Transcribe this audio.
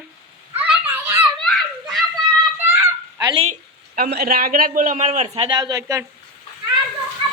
અલી, રાગ રાગ બોલો, અમારે વરસાદ આવતો એક.